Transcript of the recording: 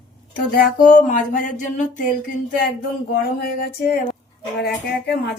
তো দেখো মাছ ভাজার জন্য তেল কিন্তু একদম গরম হয়ে গেছে। এবার একে একে মাছ।